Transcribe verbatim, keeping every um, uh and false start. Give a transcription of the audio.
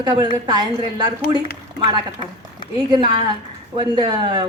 ಬಳಗ ತಾಯಂದ್ರ ಎಲ್ಲಾರು ಕೂಡಿ ಮಾಡಾಕತ್ತಾರ. ಈಗ ನಾ ಒಂದು.